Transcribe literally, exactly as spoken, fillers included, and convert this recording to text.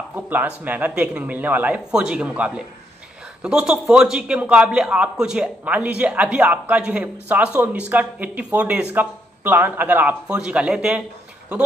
आपको प्लान्स महंगा देखने को मिलने वाला है फोर जी के मुकाबले। तो दोस्तों फोर जी के मुकाबले आपको जो है, मान लीजिए अभी आपका जो है सात सौ उन्नीस का चौरासी डेज का प्लान अगर आप फोर जी का लेते हैं तो।